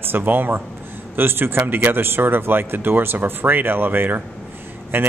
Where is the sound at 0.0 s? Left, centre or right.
Right.